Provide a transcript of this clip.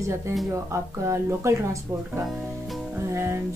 जाते हैं जो आपका लोकल ट्रांसपोर्ट का।